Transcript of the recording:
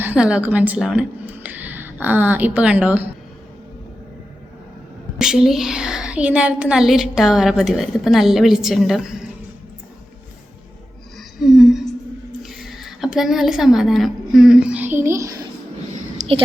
നല്ലതൊക്കെ മനസ്സിലാവണേ. ഇപ്പോൾ കണ്ടോ, യൂഷ്വലി ഈ നേരത്ത് നല്ല ഇരുട്ടാവാറ് പതിവ്. ഇതിപ്പോൾ നല്ല വെളിച്ചമുണ്ട്. അപ്പോൾ തന്നെ നല്ല സമാധാനം. ഇനി ഈ